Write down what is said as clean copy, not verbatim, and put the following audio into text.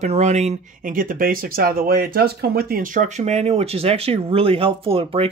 And running and get the basics out of the way. It does come with the instruction manual, which is actually really helpful. It breaks